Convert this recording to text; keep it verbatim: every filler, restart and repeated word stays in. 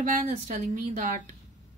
Man is telling me that.